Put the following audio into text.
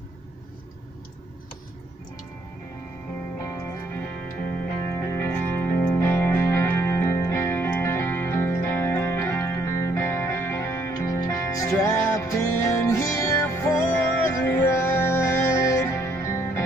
Strapped in here for the ride.